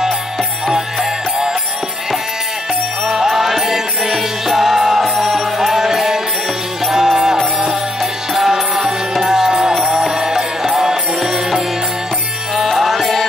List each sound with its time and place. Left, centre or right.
3.3 s music: centre
7.5 s music: centre
12.7 s music: centre